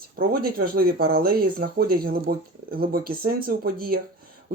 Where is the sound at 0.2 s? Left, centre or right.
Right.